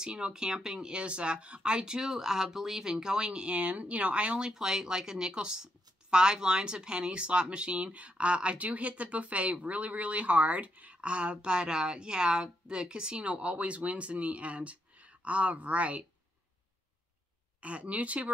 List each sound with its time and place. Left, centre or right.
0.0 s speech: right
4.5 s speech: centre; by 16.1 s right
17.6 s speech: right